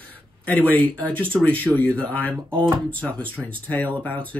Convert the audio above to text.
Anyway, just to reassure you that I'm on South West Train's tail about it.